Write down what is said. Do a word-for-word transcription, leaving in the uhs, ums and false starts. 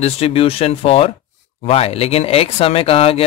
Distribution for y, लेकिन x हमें कहा गया।